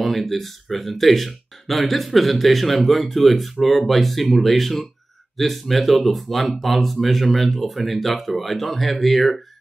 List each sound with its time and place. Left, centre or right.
0.0 s speech: centre